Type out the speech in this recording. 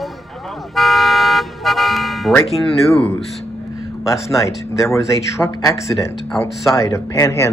Breaking news. Last night, there was a truck accident outside of Panhandle.